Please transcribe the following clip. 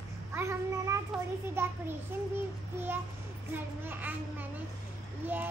और हमने ना थोड़ी सी डेकोरेशन भी की है घर में। एंड मैंने ये।